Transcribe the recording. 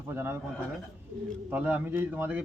জানাবে কোন থাকে। তাহলে আমি যে তোমাদেরকে।